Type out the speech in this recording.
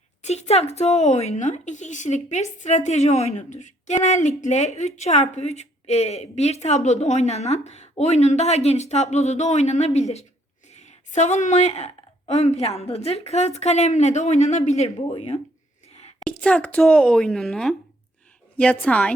Tic-tac-toe oyunu iki kişilik bir strateji oyunudur. Genellikle 3x3 bir tabloda oynanan oyunun daha geniş tabloda da oynanabilir. Savunma ön plandadır. Kağıt kalemle de oynanabilir bu oyun. Tic-tac-toe oyununu yatay,